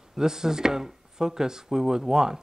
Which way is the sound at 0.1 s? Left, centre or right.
Centre.